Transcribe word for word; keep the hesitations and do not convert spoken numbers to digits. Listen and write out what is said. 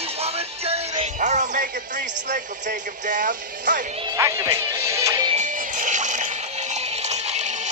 Our Omega three Slick will take him down. Titan, activate.